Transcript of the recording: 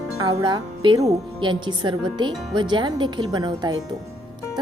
आवळा, पेरू यांची सरबते व जॅम देखील बनवता येतो.